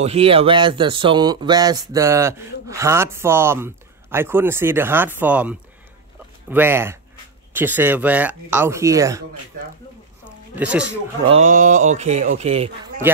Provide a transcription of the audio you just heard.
Here, where's the song? Where's the heart form? I couldn't see the heart form. Where? She said, where? Out here. This is, oh, okay. Yeah.